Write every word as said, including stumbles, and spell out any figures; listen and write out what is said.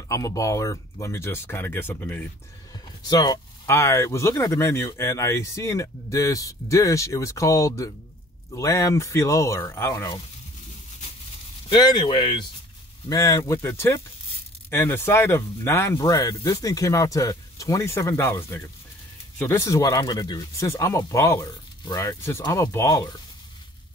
I'm a baller. Let me just kind of get something to eat. So I was looking at the menu and I seen this dish. It was called lamb fillet. I don't know. Anyways, man, with the tip and the side of non-bread, this thing came out to twenty-seven dollars, nigga. So this is what I'm gonna do. Since I'm a baller, right? Since I'm a baller,